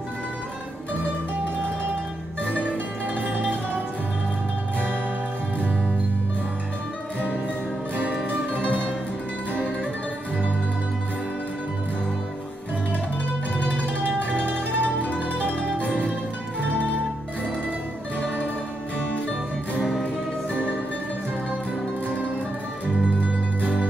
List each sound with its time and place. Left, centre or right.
3.2 s music: right
8.0 s music: right
14.8 s music: left